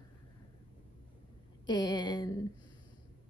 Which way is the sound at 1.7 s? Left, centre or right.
Centre.